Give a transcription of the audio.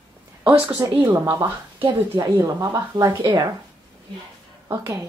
Olisiko se ilmava? Kevyt ja ilmava, like air? Yes. Okei.